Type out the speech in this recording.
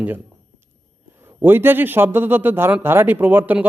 ঐতিহাসিক শব্দার্থ তত্ত্বের ধারাটি প্রবর্তন।